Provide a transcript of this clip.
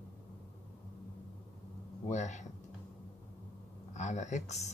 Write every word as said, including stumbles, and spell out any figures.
واحد على x.